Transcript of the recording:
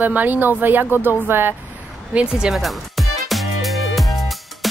Malinowe, jagodowe, więc jedziemy tam.